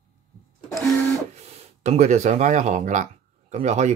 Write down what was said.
咁佢就上翻一行噶啦，咁又可以。